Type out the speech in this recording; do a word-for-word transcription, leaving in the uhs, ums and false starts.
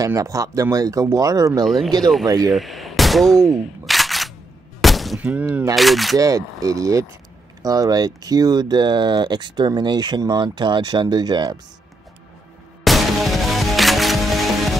Time to pop them like a watermelon. Get over here. Boom. Now you're dead, idiot. Alright, cue the extermination montage on the Japs.